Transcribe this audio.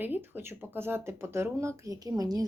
Привіт! Хочу показати подарунок, який мені